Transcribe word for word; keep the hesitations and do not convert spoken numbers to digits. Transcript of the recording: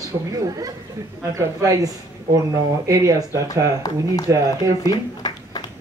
From you and to advise on uh, areas that uh, we need uh, help in.